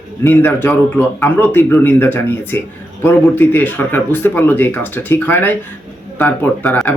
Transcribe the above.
নিন্দার ঝড় উঠল, আমরাও তীব্র নিন্দা জানিয়েছি। পরবর্তীতে সরকার বুঝতে পারলো যে এই কাজটা ঠিক হয় নাই। তারপর তারা।